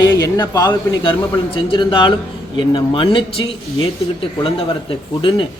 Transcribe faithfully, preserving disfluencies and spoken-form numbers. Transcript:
என்ன பாவப்பினி கர்ம பலன் செஞ்சிருந்தாலும் என்னை மன்னிச்சு ஏற்றுக்கிட்டு குழந்தை வரத்தை கொடுன்னு.